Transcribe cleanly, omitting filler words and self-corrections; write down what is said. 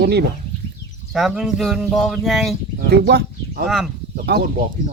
ตัวนี้บ่ 300บ่ใหญ่ ถือบ่ เอา งาม ตะโกนบอกพี่น้อง